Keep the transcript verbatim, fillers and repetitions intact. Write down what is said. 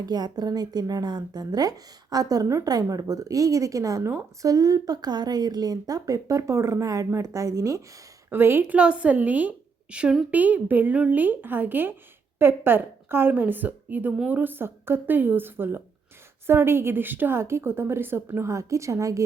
ಹಾಗೆ ಆ ಥರನೇ ತಿನ್ನೋಣ ಅಂತಂದರೆ ಆ ಥರನೂ ಟ್ರೈ ಮಾಡ್ಬೋದು. ಈಗ ಇದಕ್ಕೆ ನಾನು ಸ್ವಲ್ಪ ಖಾರ ಇರಲಿ ಅಂತ ಪೆಪ್ಪರ್ ಪೌಡ್ರನ್ನ ಆ್ಯಡ್ ಮಾಡ್ತಾಯಿದ್ದೀನಿ. ವೆಯ್ಟ್ ಲಾಸಲ್ಲಿ ಶುಂಠಿ, ಬೆಳ್ಳುಳ್ಳಿ ಹಾಗೆ ಪೆಪ್ಪರ್, ಕಾಳುಮೆಣಸು ಇದು ಮೂರು ಸಖತ್ತು ಯೂಸ್ಫುಲ್ಲು. ಸೊ ನೋಡಿ, ಈಗ ಇದಿಷ್ಟು ಹಾಕಿ ಕೊತ್ತಂಬರಿ ಸೊಪ್ಪನ್ನು ಹಾಕಿ ಚೆನ್ನಾಗಿ.